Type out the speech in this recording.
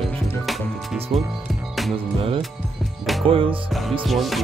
I should have cut this one, it doesn't matter. The coils, this one